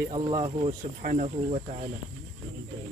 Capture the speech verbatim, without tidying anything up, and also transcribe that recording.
Allah subhanahu wa ta'ala.